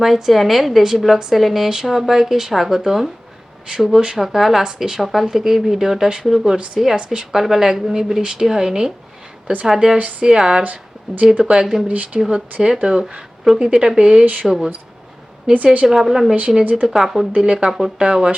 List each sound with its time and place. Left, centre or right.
0.0 s a woman's voice: centre
7.3 s speech: centre
10.0 s speech: right
10.2 s speech: centre
10.6 s speech: right
11.5 s speech: centre
11.9 s speech: right
12.6 s a woman's voice: centre
15.5 s speech: right
15.9 s speech: centre
17.3 s speech: centre
17.7 s a woman's voice: centre